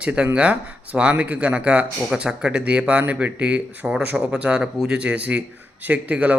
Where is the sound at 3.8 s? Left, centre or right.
Centre.